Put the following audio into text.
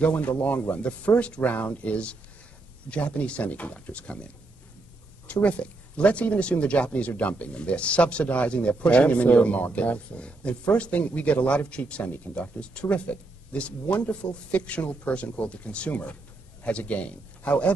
Go in the long run. The first round is Japanese semiconductors come in. Terrific. Let's even assume the Japanese are dumping them. They're subsidizing, they're pushing them in your market. Absolutely. The first thing, we get a lot of cheap semiconductors. Terrific. This wonderful fictional person called the consumer has a gain. However,